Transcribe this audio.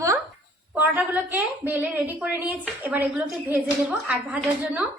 পরোটাগুলোকে বেলে রেডি করে নিয়েছি। এবার এগুলোকে ভেজে নেব। আর ভাজার জন্য